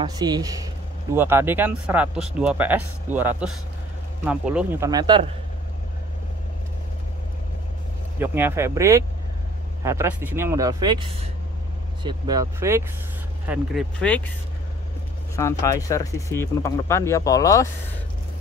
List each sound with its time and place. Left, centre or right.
0.0 s speech: centre
8.2 s speech: centre
15.3 s speech: centre